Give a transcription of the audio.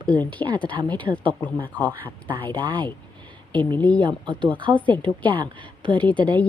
อื่นที่อาจจะทำให้เธอตกลงมาคอหักตายได้ เอมิลี่ยอมเอาตัวเข้าเสี่ยงทุกอย่าง เพื่อที่จะได้